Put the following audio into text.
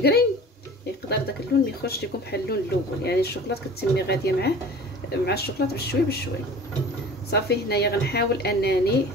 Gris يقدر داك اللون ما يخرجش لكم بحال اللون الأول، يعني الشوكولات كتمي غادية معاه مع الشوكولات بشوي بشوي. صافي هنايا غنحاول انني.